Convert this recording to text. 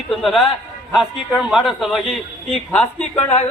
ತಂದರ ಖಾಸಗೀಕರಣ ಮಾಡೋ ಸಲುವಾಗಿ ಈ ಖಾಸಗೀಕರಣ.